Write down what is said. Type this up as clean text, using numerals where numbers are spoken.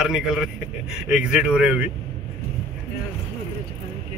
निकल रहे, एग्जिट हो रहे अभी।